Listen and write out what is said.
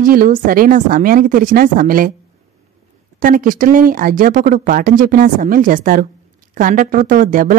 కాలేజీలు సరైన సమయానికి తెరిచినా సమ్మెలే. తనకిష్టంలేని అధ్యాపకుడు పాఠం చెప్పినా సమ్మెలు చేస్తారు. కండక్టర్తో దెబ్బలు.